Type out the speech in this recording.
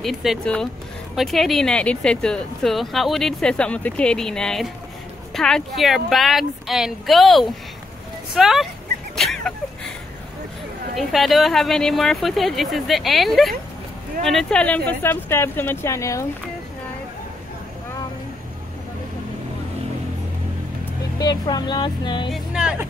Did say to, what KD Knight did say to who did say something to KD Knight? Pack your bags and go. So if I don't have any more footage, this is the end. I'm gonna tell them to subscribe to my channel. It baked from last night. It's not.